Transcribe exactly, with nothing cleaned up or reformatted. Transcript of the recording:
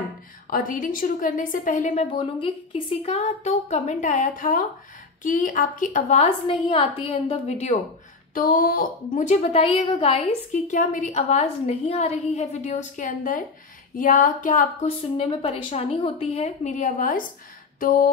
और रीडिंग शुरू करने से पहले मैं बोलूँगी कि किसी का तो कमेंट आया था कि आपकी आवाज़ नहीं आती है in the video, तो मुझे बताइएगा गाइस कि क्या मेरी आवाज़ नहीं आ रही है वीडियोस के अंदर, या क्या आपको सुनने में परेशानी होती है मेरी आवाज़। तो।